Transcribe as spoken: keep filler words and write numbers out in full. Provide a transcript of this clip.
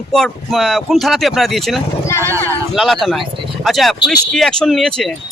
পর আহ, কোন থানাতে আপনারা দিয়েছিলেন? লালা থানায়। আচ্ছা, পুলিশ কি অ্যাকশন নিয়েছে?